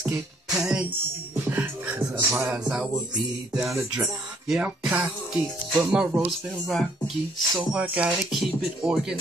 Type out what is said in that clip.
Escape the pain, 'cause otherwise I would be down the drain. Yeah, I'm cocky, but my road's been rocky, so I gotta keep it organized.